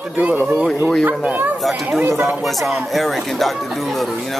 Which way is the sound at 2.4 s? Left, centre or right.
Centre.